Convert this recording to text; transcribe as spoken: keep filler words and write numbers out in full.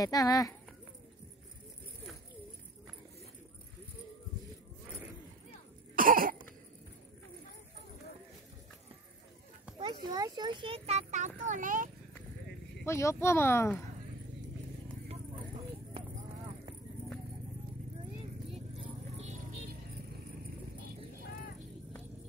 Ta nè. 我喜欢休息打打多嘞。我有播嘛。